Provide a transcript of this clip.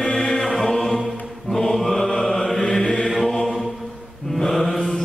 مبارك.